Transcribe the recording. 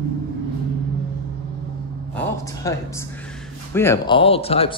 All types. We have all types.